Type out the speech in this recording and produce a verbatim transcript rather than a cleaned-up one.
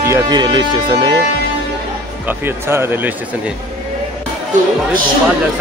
V I P railway station है, काफ़ी अच्छा रेलवे स्टेशन है। तो अभी भोपाल।